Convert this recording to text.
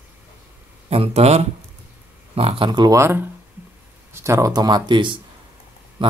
Enter. Nah, akan keluar secara otomatis. Nah,